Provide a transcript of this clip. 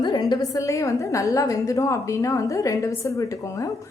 2 விசில்லையே வந்து நல்லா வெந்துடும் அப்படின்னா வந்து 2 விசில் விட்டுக்கோங்க.